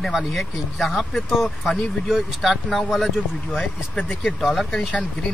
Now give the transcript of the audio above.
वाली है कि यहाँ पे तो funny video start now वाला जो वीडियो है इस पे देखिए डॉलर का निशान ग्रीन।